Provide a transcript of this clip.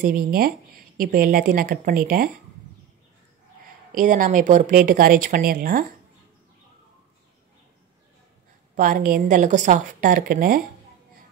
செய்வீங்க. இப்போ எல்லாத்தையும் நான் கட் பண்ணிட்டேன். இதை நாம் இப்போ ஒரு பிளேட்டுக்கு அரேஞ்ச் பண்ணிடலாம். பாருங்கள் எந்த அளவுக்கு சாஃப்டாக இருக்குன்னு.